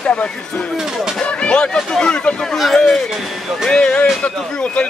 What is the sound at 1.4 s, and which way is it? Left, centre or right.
Speech, centre.